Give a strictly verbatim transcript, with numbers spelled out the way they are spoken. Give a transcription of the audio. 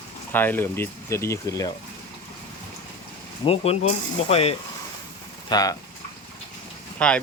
ถ่ายเริ่มดีจะดีขึ้นแล้ว หมูขุนผมบ่ค่อย ถ้า ถ่าย